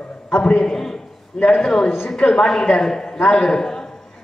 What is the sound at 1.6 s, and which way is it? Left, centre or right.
A woman's voice, left.